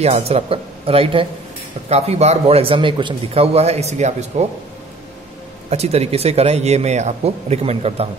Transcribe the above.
ये आंसर आपका राइट है। काफ़ी बार बोर्ड एग्जाम में क्वेश्चन दिखा हुआ है, इसलिए आप इसको अच्छी तरीके से करें, ये मैं आपको रिकमेंड करता हूँ।